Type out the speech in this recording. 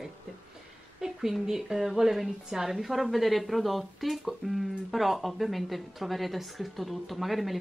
E quindi volevo iniziare, vi farò vedere i prodotti, però ovviamente troverete scritto tutto, magari me li